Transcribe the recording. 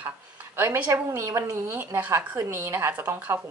เอ้ยไม่ใช่พรุ่งนี้วันนี้นะคะ คืนนี้นะคะ จะต้องเข้า